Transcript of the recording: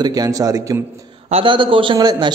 നിയന്ത്രിക്കാൻ സാധിക്കും. അതാത് കോശങ്ങളെ.